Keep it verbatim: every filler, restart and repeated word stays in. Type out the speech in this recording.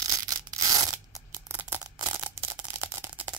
(no speech)